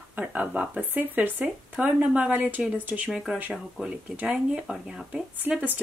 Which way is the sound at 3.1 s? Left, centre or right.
Right.